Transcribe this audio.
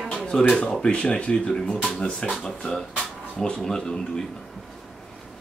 So there's an operation actually to remove the anal sac, but most owners don't do it.